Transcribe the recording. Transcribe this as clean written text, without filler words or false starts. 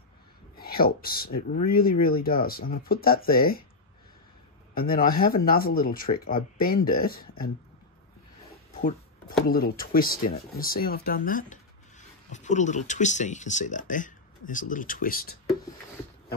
Helps. It really, really does. I'm going to put that there. And then I have another little trick. I bend it and put a little twist in it. You see I've done that? I've put a little twist in it. You can see that there. There's a little twist. And